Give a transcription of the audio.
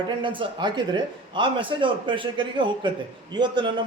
Attendance ಹಾಕಿದರೆ ಆ message ಅವ್ರ ಪ್ರೇಕ್ಷಕರಿಗೆ ಹೋಗ್ತತೆ. ಇವತ್ತು ನನ್ನ.